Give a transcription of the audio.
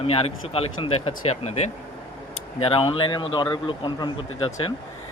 আমি আর কিছু কালেকশন দেখাচ্ছি আপনাদের, যারা অনলাইনের মধ্যে অর্ডারগুলো কনফার্ম করতে চাচ্ছেন।